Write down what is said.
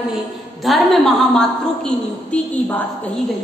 में धर्म महामात्रों की नियुक्ति की बात कही गई।